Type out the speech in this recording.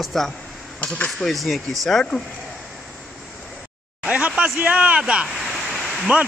Mostrar as outras coisinhas aqui, certo? Aí, rapaziada! Mano,